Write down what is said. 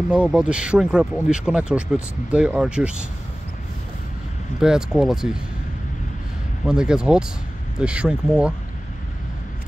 Know about the shrink wrap on these connectors, but they are just bad quality. When they get hot, they shrink more.